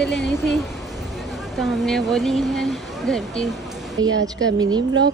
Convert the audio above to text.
लेनी थी तो हमने वो ली है घर की। ये आज का मिनी व्लॉग।